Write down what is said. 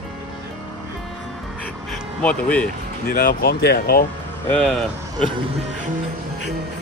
มอเตอร์เวย์นี่นะครับของแท้เขาเออ